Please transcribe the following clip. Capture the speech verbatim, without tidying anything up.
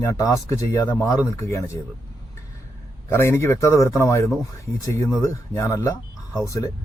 ഞാൻ ടാസ്ക് ചെയ്യാതെ മാറി നിൽക്കുകയാണ് ചെയ്തത്. കാരണം എനിക്ക് വ്യക്തത വരുത്തണമായിരുന്നു, ഈ ചെയ്യുന്നത് ഞാനല്ല, ഹൗസിലെ.